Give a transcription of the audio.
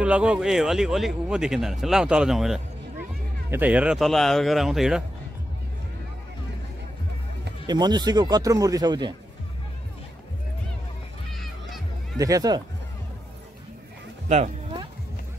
लगभग ए अलि अलि उँभो देखिँदैन रहेछ। ल तल जाउँ, यता हेरेर तल आएर आउँछ हिँड। ए मञ्जुश्रीको कत्रो मूर्ति छ उ त्यहाँ, देखेको छ? ल।